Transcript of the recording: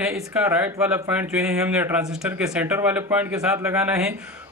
इसका राइट वाला पॉइंट जो है हमने ट्रांजिस्टर के सेंटर वाले पॉइंट के साथ लगाना है।